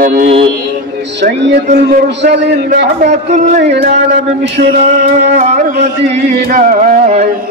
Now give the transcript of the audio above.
সাইয়্যিদুল মুরসালিন রাহমাতুল লিল আলামিন সোনার মদিনায়।